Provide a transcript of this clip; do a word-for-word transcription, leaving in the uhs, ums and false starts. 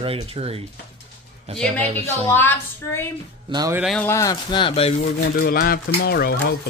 A tree. If I've ever You making a seen it. live stream? No, it ain't live tonight, baby. We're gonna do a live tomorrow, hopefully.